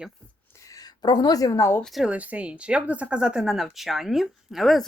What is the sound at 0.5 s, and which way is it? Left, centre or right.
Speech, left.